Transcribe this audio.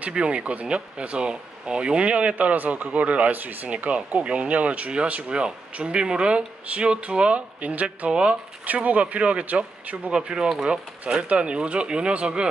비용이 있거든요. 그래서 용량에 따라서 그거를 알 수 있으니까 꼭 용량을 주의하시고요. 준비물은 CO2와 인젝터와 튜브가 필요하겠죠? 튜브가 필요하고요. 자, 일단 요 녀석은